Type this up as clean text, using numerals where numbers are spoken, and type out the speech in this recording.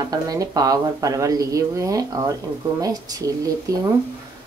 यहाँ पर मैंने पाव भर परवल लिए हुए हैं और इनको मैं छील लेती हूँ।